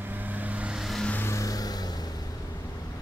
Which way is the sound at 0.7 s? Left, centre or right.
Centre.